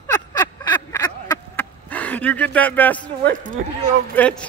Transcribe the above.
You get that bastard away from me, you little bitch.